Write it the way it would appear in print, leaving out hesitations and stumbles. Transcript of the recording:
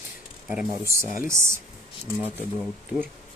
Para Mauro Salles, nota do autor.